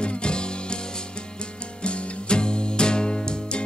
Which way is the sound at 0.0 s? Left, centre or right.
Left.